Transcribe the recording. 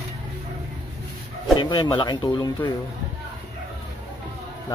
Siyempre, malaking tulong to eh. Oh.